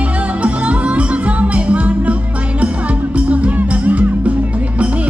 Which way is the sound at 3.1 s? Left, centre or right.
Right.